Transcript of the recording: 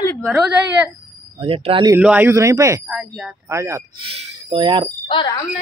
भरो जाइए। अच्छा ट्राली लो आयु तो नहीं पे आ गया। आ जात तो यार। और हमने।